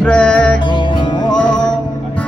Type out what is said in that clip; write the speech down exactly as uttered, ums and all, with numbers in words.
Prego.